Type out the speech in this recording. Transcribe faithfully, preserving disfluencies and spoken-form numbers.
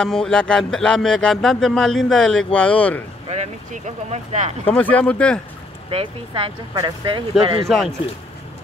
La, la, la cantante más linda del Ecuador. Hola mis chicos, ¿cómo están? ¿Cómo se llama usted? Tefi Sánchez para ustedes y Tefi para el Sánchez.